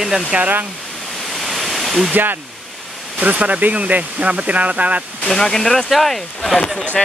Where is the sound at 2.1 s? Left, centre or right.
Right.